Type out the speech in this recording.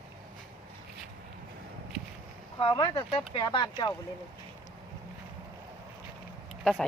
ขอมาตั้งแต่แปรบ้านเจ้าพุ่นเลยนี่ ตาใส